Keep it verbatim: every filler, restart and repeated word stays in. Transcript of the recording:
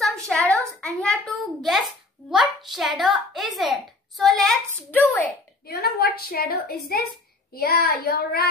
Some shadows and you have to guess what shadow is it. So let's do it. Do you know what shadow is this? Yeah, you're right.